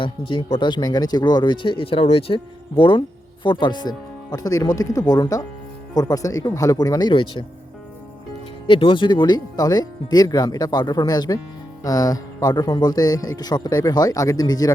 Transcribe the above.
Zinc, potash, manganese এগুলো রয়েছে। এছাড়াও রয়েছে বোরন 4%, অর্থাৎ এর মধ্যে কিন্তু বোরনটা 4% একটু ভালো পরিমাণেই রয়েছে। এর ডোজ যদি বলি তাহলে 1.5 গ্রাম, এটা পাউডার ফর্মে আসবে। পাউডার ফর্ম বলতে একটু শক্ত টাইপের হয়, আগের দিন ভিজিয়ে।